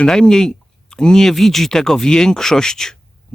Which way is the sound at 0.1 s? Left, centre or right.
Centre.